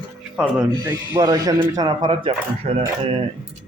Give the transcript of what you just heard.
Pardon, bu arada kendim bir tane aparat yaptım şöyle.